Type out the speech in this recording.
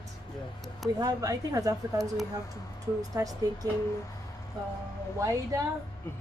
Yeah. We have, I think as Africans, we have to start thinking wider.